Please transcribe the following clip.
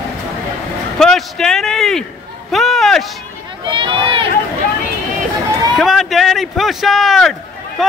Push, Danny! Push! Come on, Danny, push hard!